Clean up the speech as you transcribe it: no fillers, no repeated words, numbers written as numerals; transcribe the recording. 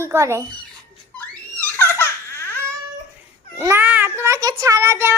করে না, তোমাকে ছাড়া দেওয়া।